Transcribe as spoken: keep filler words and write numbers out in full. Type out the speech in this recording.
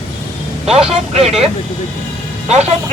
দশম গ্রেডে দশম।